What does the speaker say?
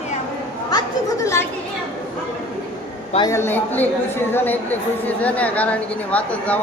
સાચું બધું લાગે એમ. પાયલને એટલી ખુશી છે ને, એટલી ખુશી છે ને, કારણ કે એની વાત જ જવા.